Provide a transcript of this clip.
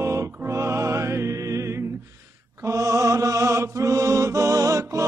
Crying, caught up through the